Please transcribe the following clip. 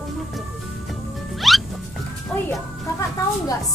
Oh iya, kakak tahu nggak?